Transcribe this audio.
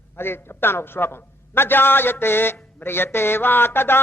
అది చెప్తాను ఒక శ్లోకం. నజాయతే మ్రియతే వా కదా.